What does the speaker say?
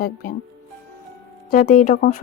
রাখবেন, যাতে এরকম।